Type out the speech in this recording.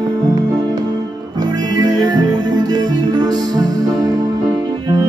우리의 모든 것을.